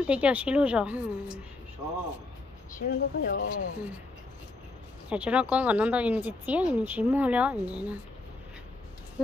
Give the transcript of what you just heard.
Thế cho xí luôn rồi. Xí luôn có cái. Cho nó con còn nó đâu nó chỉ chia nó chỉ mua了你呢。